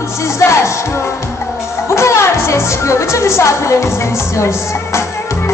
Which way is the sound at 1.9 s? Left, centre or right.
Left.